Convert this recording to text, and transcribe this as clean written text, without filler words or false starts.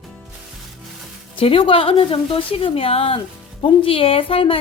재료가 어느 정도 식으면 봉지에 삶아.